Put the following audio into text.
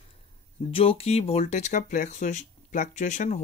जो कि वोल्टेज का फ्लक्चुएशन।